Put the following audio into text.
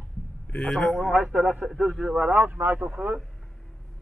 Attends, Et là, on reste là, voilà, je m'arrête au feu.